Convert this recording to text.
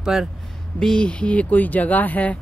पर भी ये कोई जगह है।